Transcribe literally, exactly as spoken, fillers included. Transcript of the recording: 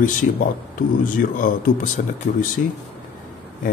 About two zero, uh, two percent accuracy.